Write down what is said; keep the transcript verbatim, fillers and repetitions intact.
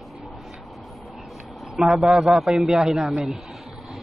Mahaba-haba pa yung biyahe namin.